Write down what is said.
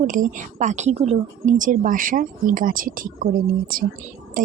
বলে পাখিগুলো নিজের বাসা এই গাছে ঠিক করে নিয়েছে। তাই।